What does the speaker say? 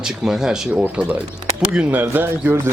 Çıkmayan her şey ortadaydı. Bugünlerde gördüğünüz